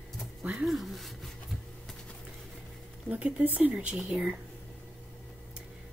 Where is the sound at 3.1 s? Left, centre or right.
Right.